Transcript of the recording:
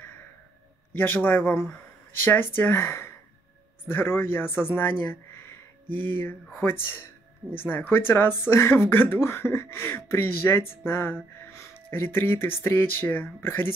Я желаю вам счастья, здоровья, осознания и хоть, не знаю, хоть раз в году приезжать на ретриты, встречи, проходить.